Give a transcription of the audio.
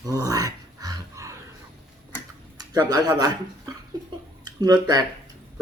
โอ้ย แซ่บหลาย แซ่บหลาย เหงื่อแตก